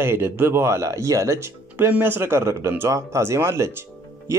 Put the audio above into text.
ሄድብህ በኋላ እያለች በሚያስረቀርቅ ድምጿ ታዜማለች።